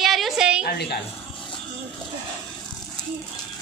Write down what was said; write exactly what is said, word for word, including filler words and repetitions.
Are you saying? अब निकालो।